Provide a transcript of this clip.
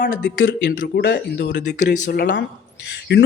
திக்ர் என்று கூட இந்த ஒரு திக்ரை சொல்லலாம்.